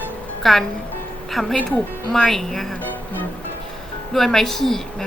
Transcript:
การทำให้ถูกไหม้อย่างเงี้ยค่ะ ด้วยไม้ขีดนะ